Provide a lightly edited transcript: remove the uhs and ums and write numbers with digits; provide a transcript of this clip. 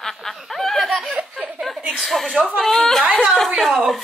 Ik schrok er zo van, ik ging bijna over je hoofd.